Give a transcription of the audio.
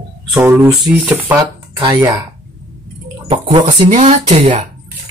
Solusi cepat kaya. Apa gua kesini aja ya?